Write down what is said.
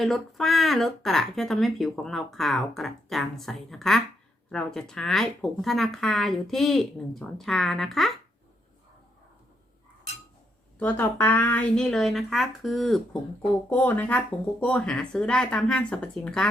ลดฝ้าลดกระช่วยทำให้ผิวของเราขาวกระจ่างใสนะคะ เราจะใช้ผงธนาคาอยู่ที่1ช้อนชานะคะ ตัวต่อไปนี่เลยนะคะคือผงโกโก้นะคะ ผงโกโก้หาซื้อได้ตามห้างสรรพสินค้า